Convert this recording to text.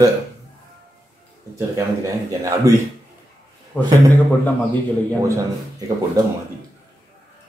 එච්චර කැමති නෑ. ඒ කියන්නේ අඩුයි. පෝෂන් එක පොඩ්ඩක් මදි කියලා කියන්නේ. පෝෂන් එක පොඩ්ඩක් මදි.